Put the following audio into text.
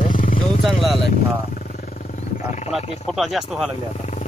गहू चांगला आलाय. हा, आणि पुन्हा ते फोटो जास्त व्हायला लागले आता.